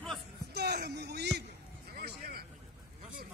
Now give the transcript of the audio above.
Ударом его, Игорь!